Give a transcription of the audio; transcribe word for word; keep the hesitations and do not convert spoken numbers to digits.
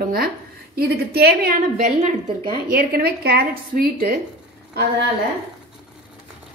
இதுக்கு தேவையான வெல்லம் எடுத்திருக்கேன். ஏற்கனவே கேரட் ஸ்வீட்டு, அதனால்.